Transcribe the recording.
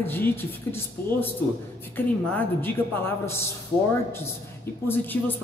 Acredite, fica disposto, fica animado, diga palavras fortes e positivas.